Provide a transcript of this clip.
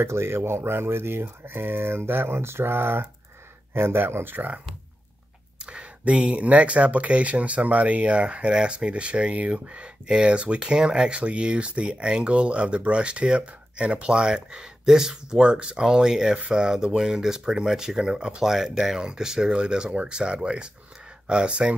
It won't run with you. And that one's dry, and that one's dry. The next application somebody had asked me to show you is we can actually use the angle of the brush tip and apply it. This works only if the wound is pretty much you're going to apply it down. This really doesn't work sideways. Same.